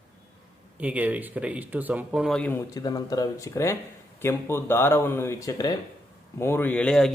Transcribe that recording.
ಹೀಗೆ ವೀಕ್ಷಕರೇ, ಇಷ್ಟು ಸಂಪೂರ್ಣವಾಗಿ ಮುಚ್ಚಿದ ನಂತರ ವೀಕ್ಷಕರೇ, ಕೆಂಪು ದಾರವನ್ನು ವೀಕ್ಷಕರೇ 3 ಎಳೆಯಾಗಿ.